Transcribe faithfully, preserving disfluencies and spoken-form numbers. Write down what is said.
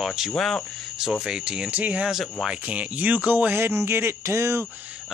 Bought you out. So if A T and T has it, why can't you go ahead and get it too?